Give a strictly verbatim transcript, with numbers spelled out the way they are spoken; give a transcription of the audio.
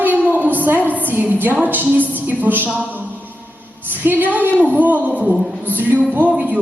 Маємо у серці вдячність і пошану, схиляємо голову з любов'ю.